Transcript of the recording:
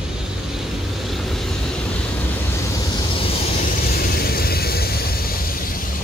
(no speech)